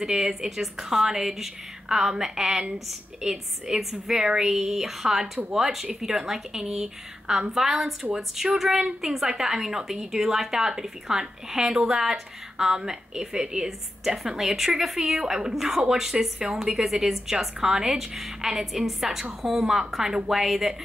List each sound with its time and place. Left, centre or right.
0.0 s a woman's voice: centre